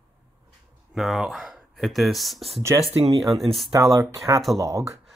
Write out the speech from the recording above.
Now, it is suggesting me an installer catalog.